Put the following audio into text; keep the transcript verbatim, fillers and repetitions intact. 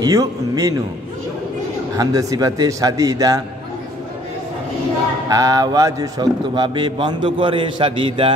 ইউমিনু হামজা সিফাতে সাদিদা, আওয়াজ শক্তভাবে বন্ধ করে সাদিদা।